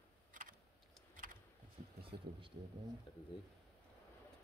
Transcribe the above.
תחזיק את הספר בשתי ידיים. תחזיק.